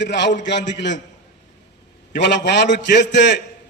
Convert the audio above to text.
రాహుల్ గాంధీకి లేదు. ఇవాళ వాళ్ళు చేస్తే.